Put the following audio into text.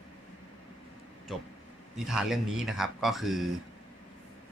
จบ นิทานเรื่องนี้นะครับก็คือ